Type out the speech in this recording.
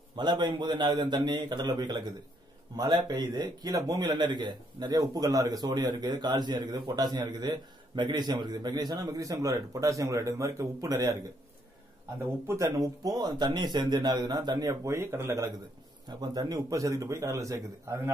மழை பெய்யும் போது என்ன ஆகுது? அந்த தண்ணி கடல்ல போய் கலக்குது. மழை பெய்யுது, கீழே பூமியில என்ன இருக்கு? நிறைய உப்புகள்லாம் இருக்கு. சோடியம் இருக்குது, கால்சியம் இருக்குது, பொட்டாசியம் இருக்குது, மெக்னீசியம் இருக்குது. மெக்னீசியம்னா magnesium chloride, potassium chloride, இது மாதிரி உப்பு நிறைய இருக்கு. அந்த உப்பு தண்ணி, உப்பும் அந்த தண்ணியும் சேர்ந்து என்ன ஆகுதுன்னா தண்ணியை போய் கடல்ல கலக்குது. அப்போ தண்ணி உப்பை சேர்த்துக்கிட்டு போய் கடல்ல சேர்க்குது. அதனால.